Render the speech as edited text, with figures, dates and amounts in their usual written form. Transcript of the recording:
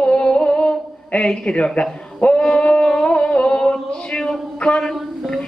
예, 이렇게 들어갑니다. 오, 주컨.